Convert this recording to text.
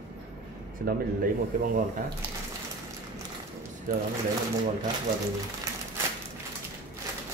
Sau đó mình lấy một cái bông gòn khác. Sau đó mình lấy một bông gòn khác và mình.